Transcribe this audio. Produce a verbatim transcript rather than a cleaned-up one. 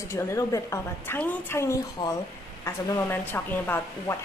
To do a little bit of a tiny, tiny haul as of the moment, talking about what